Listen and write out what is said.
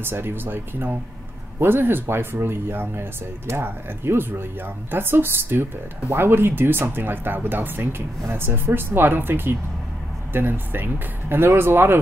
Said he was like, you know, wasn't his wife really young? And I said, yeah, and he was really young. That's so stupid. Why would he do something like that without thinking? And I said, first of all, I don't think he didn't think. And there was a lot of